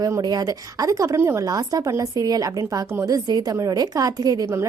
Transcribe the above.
முடியாது. அதுக்கப்புறம் இவங்க லாஸ்டா பண்ண சீரியல் அப்படின்னு பார்க்கும்போது ஜீ தமிழோடைய கார்த்திகை தீபம்ல.